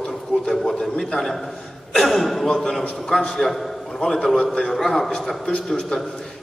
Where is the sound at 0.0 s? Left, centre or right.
Centre.